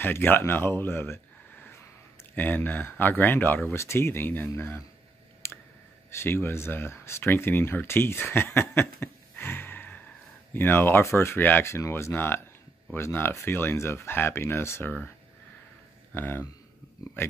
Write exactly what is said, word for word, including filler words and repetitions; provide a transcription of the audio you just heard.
Had gotten a hold of it. And uh, our granddaughter was teething, and uh, she was uh, strengthening her teeth. You know, our first reaction was not was not feelings of happiness or um,